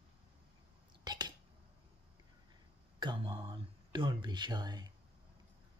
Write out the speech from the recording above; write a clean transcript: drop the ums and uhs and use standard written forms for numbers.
Take it. Come on, don't be shy.